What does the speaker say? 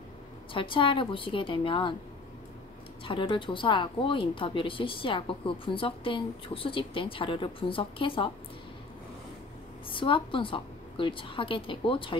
절차를 보시게 되면 자료를 조사하고 인터뷰를 실시하고 그 수집된 자료를 분석해서 SWOT 분석을 하게 되고.